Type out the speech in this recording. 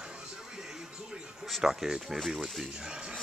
Stockade maybe would be.